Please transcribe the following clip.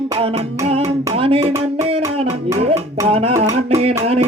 தானன்னாம் தானே நன்னே நானன்னா தானே நானே.